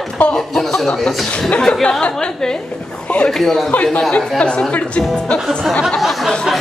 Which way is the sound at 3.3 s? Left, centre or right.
Centre.